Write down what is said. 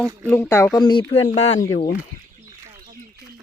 ลุงเต่าก็มีเพื่อนบ้านอยู่